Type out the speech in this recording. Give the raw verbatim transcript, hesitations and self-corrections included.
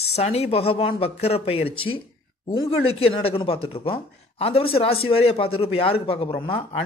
சனி பகவான் வக்கர பயிற்சி உங்களுக்கு என்ன நடக்குன்னு பார்த்துட்டு இருக்கோம். அந்த வருஷம் ராசி வாரியாக பார்த்துட்டு இப்போ யாருக்கு பார்க்க போகிறோம்னா,